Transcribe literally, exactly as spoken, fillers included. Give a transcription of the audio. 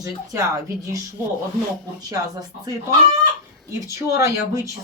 Життя відійшло одно курча з асцитом. І вчора я вичистила.